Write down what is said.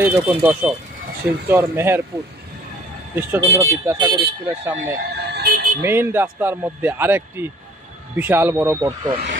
এই দেখুন দর্শক, শিলচর মেহেরপুর ঈশ্বরচন্দ্র বিদ্যাসাগর স্কুলের সামনে মেইন রাস্তার মধ্যে আরেকটি বিশাল বড় গর্ত।